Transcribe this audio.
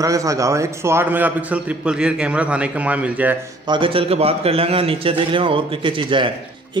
के साथ आवे। 108 megapixel triple rear camera थाने के मां मिल जाए। तो आगे चल के बात कर लेंगे, नीचे देख लेंगे और क्या क्या चीज़ें है।